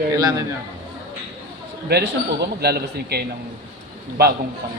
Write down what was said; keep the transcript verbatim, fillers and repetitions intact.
Kailangan niya. Very soon po ba maglalabas din kayo ng bagong pang